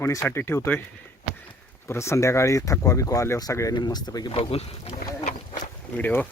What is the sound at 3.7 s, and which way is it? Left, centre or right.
Speech, left.